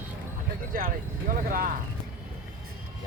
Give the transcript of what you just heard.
అట్టకి ఆడ రా.